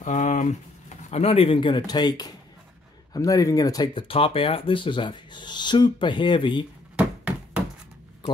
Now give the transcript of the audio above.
I'm not even going to take the top out. This is a super heavy.